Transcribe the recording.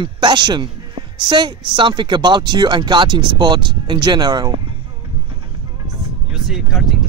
Passion. Say something about you and karting sport in general. You see, karting.